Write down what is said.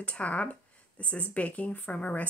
Taub. This is Baking from a